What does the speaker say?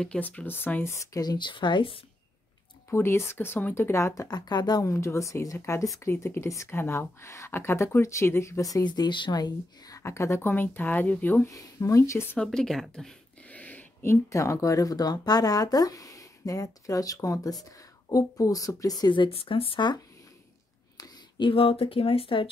Aqui as produções que a gente faz. Por isso que eu sou muito grata a cada um de vocês, a cada inscrito aqui desse canal, a cada curtida que vocês deixam aí, a cada comentário, viu? Muitíssimo obrigada. Então, agora eu vou dar uma parada, né? Afinal de contas, o pulso precisa descansar. E volto aqui mais tarde.